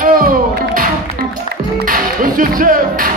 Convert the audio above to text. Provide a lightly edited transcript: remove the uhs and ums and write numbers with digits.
Oh. Monsieur Jeff.